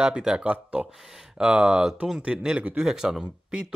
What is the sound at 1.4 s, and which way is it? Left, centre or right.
Speech, right.